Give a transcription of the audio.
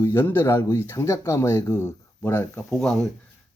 연대를 알고 이 장작가마의 그 뭐랄까 보강을.